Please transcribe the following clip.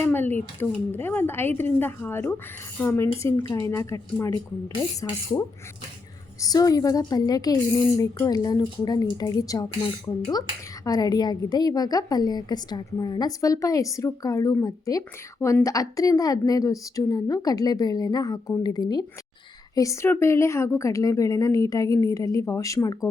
ಅಲ್ಲಿ ಇತ್ತು ಅಂದರೆ ಒಂದು 5ರಿಂದ 6 ಮೆಣಸಿನ್ಕಾಯಿನ ಕಟ್ ಮಾಡಿಕೊಂಡ್ರೆ ಸಾಕು. ಸೊ ಇವಾಗ ಪಲ್ಯಕ್ಕೆ ಏನೇನು ಬೇಕೋ ಎಲ್ಲನೂ ಕೂಡ ನೀಟಾಗಿ ಚಾಪ್ ಮಾಡಿಕೊಂಡು ರೆಡಿಯಾಗಿದೆ. ಇವಾಗ ಪಲ್ಯಕ್ಕೆ ಸ್ಟಾರ್ಟ್ ಮಾಡೋಣ. ಸ್ವಲ್ಪ ಹೆಸರು ಕಾಳು ಮತ್ತು ಒಂದು 10ರಿಂದ 15ಅಷ್ಟು ನಾನು ಕಡಲೆಬೇಳೆನ ಹಾಕ್ಕೊಂಡಿದ್ದೀನಿ. ಹೆಸರು ಬೇಳೆ ಹಾಗೂ ಕಡಲೆಬೇಳೆನ ನೀಟಾಗಿ ನೀರಲ್ಲಿ ವಾಶ್ ಮಾಡ್ಕೊ.